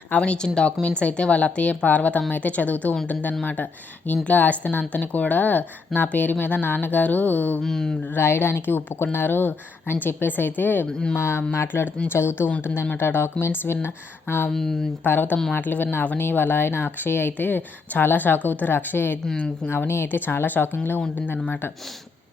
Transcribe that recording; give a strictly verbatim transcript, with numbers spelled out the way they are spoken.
అవని ఇచ్చిన డాక్యుమెంట్స్ అయితే వాళ్ళ అత్తయ్య పార్వతమ్మ అయితే చదువుతూ ఉంటుందన్నమాట. ఇంట్లో ఆస్తిని అంతని కూడా నా పేరు మీద నాన్నగారు రాయడానికి ఒప్పుకున్నారు అని చెప్పేసి అయితే మా మాట్లాడుతూ చదువుతూ ఉంటుందన్నమాట. ఆ డాక్యుమెంట్స్ విన్న పార్వతమ్మ మాటలు విన్న అవని వాళ్ళ ఆయన అక్షయ్ అయితే చాలా షాక్ అవుతారు. అక్షయ్ అవని అయితే చాలా షాకింగ్లో ఉంటుందన్నమాట.